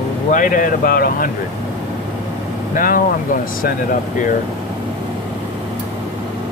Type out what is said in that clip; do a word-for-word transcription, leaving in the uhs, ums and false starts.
Right at about a hundred. Now I'm gonna send it up here.